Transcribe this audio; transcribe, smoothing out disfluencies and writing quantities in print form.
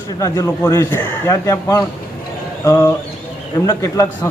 સ્ટેટના જે લોકો રહે છે ત્યાં ત્યાં પણ એમને કેટલાક.